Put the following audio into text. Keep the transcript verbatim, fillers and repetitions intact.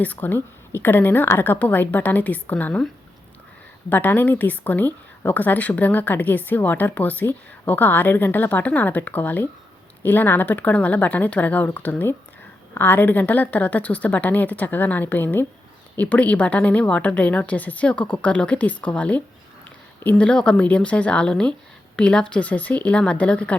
తీసుకొని ఇక్కడ నేను అరకప్పు వైట్ బఠానీ తీసుకున్నాను. బఠానీని తీసుకొని ఒకసారి శుభ్రంగా కడిగేసి వాటర్ పోసి ఒక ఆరేడు గంటల పాటు నానబెట్టుకోవాలి. ఇలా నానబెట్టుకోవడం వల్ల బఠానీ త్వరగా ఉడుకుతుంది. ఆరేడు గంటల తర్వాత చూస్తే బఠానీ అయితే చక్కగా నానిపోయింది. ఇప్పుడు ఈ బఠానీని water drain out చేసేసి ఒక కుక్కర్లోకి తీసుకోవాలి. ఇందులో ఒక మీడియం సైజ్ ఆలుని పీల్ ఆఫ్ చేసేసి ఇలా మధ్యలోకి కట్.